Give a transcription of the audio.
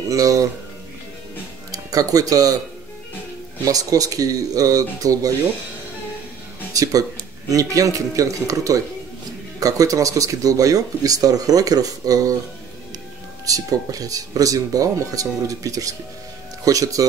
Какой-то московский долбоеб, типа не Пенкин, Пенкин крутой, какой-то московский долбоеб из старых рокеров, типа, блядь, Розенбаума, хотя он вроде питерский, хочет